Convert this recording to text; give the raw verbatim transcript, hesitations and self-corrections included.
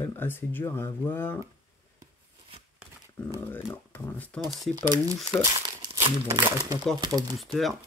Même assez dur à avoir. Euh, non, pour l'instant, c'est pas ouf. Mais bon, il reste encore trois boosters.